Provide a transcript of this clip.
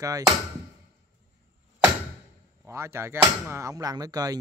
Cơi. Quá trời cái ống lăn nó cơi.